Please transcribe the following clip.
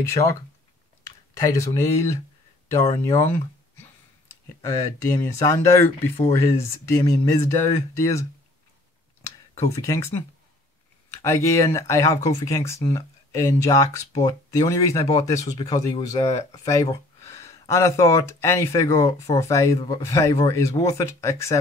Shock, Titus O'Neil, Darren Young, Damien Sandow before his Damien Mizdow days, Kofi Kingston. Again, I have Kofi Kingston in Jack's, but the only reason I bought this was because he was a favour. And I thought any figure for a favour is worth it, except